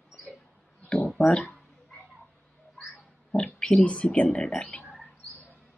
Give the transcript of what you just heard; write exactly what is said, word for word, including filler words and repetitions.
दो बार और फिर इसी के अंदर डालें।